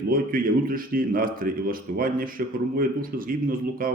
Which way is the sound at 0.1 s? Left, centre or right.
Right.